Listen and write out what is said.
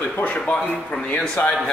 Push a button from the inside and